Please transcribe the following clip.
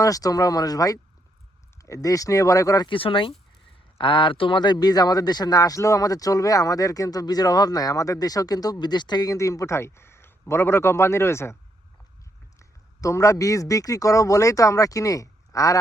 মানুষ, তোমরাও মানুষ ভাই। দেশ নিয়ে বড়াই করার কিছু নাই। আর তোমাদের বীজ আমাদের দেশে না আসলেও আমাদের চলবে, আমাদের কিন্তু বীজের অভাব নাই। আমাদের দেশেও কিন্তু বিদেশ থেকে কিন্তু ইম্পোর্ট হয়, বড় বড় কোম্পানি রয়েছে। তোমরা বীজ বিক্রি করো বলেই তো আমরা কিনি। আর।